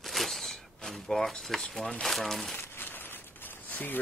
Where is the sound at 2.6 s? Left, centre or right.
Left.